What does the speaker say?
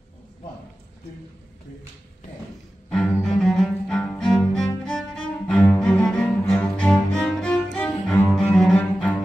1, 2, 3, and.